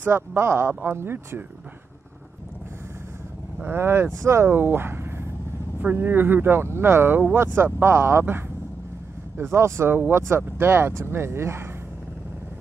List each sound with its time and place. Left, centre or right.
0.0 s speech: right
0.7 s speech: right
3.6 s speech: right